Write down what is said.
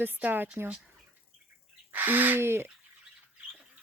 Достатньо. І